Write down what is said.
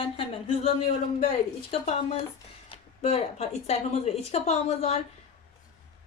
Hemen hızlanıyorum. Böyle bir iç kapağımız. Böyle iç sayfamız ve iç kapağımız var.